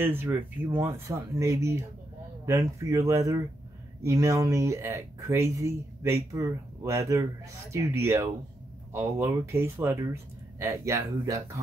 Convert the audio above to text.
Or if you want something maybe done for your leather, email me at crazyvaporleatherstudio, all lowercase letters, at yahoo.com.